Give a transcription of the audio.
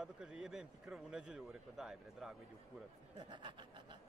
Rado kaže: "Jebem ti krv u neđelju", rekao: "Daj bre, drago, idi u kurac."